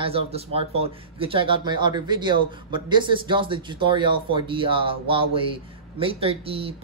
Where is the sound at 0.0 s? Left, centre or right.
Centre.